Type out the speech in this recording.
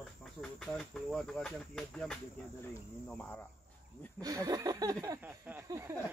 Masuk hutan, keluar 2 jam, 3 jam dia gathering, minum arak.